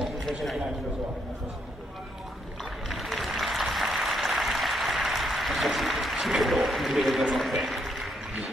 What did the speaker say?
申し訳ない気持ちはあります。しかし、しっかりと見てくださいませ。